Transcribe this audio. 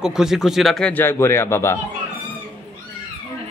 को खुशी खुशी रखें। जय गोरेया बाबा।